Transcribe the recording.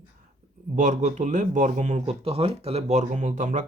বর্গ তুললে বর্গমূল করতে হয়, তাহলে বর্গমূল তো আমরা।